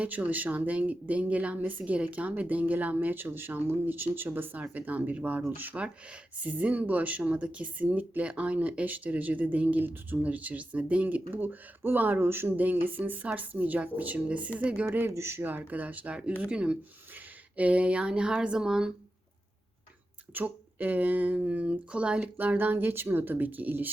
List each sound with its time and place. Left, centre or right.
0.0 s speech: right
11.3 s speech: right
12.2 s speech: right
12.5 s speech: right
14.8 s speech: right
15.1 s speech: right
15.4 s speech: right; by 18.9 s centre
20.3 s speech: right
22.2 s speech: right